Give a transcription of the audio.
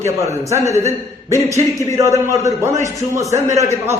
Yapar dedim. Sen ne dedin? Benim çelik gibi iradem vardır. Bana hiçbir şey olmaz. Sen merak etme. Al.